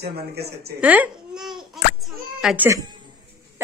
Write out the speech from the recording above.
मन के सच्चे। हैं? अच्छा।